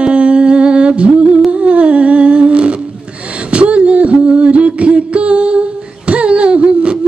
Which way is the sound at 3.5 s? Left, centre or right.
Right.